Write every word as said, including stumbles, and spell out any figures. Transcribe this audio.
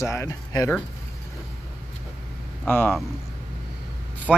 Side header. Um,